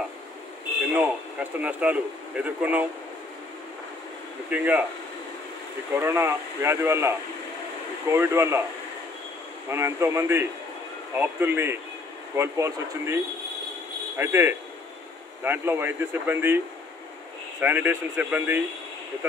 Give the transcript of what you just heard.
ఎన్నో కష్ట నష్టాలు ఎదుర్కొన్నాం. ముఖ్యంగా ఈ కరోనా వ్యాధి వల్ల, ఈ కోవిడ్ వల్ల మనం ఎంతోమంది ఆప్తుల్ని కోల్పోవాల్సి వచ్చింది. అయితే దాంట్లో వైద్య సిబ్బంది, శానిటేషన్ సిబ్బంది, ఇతర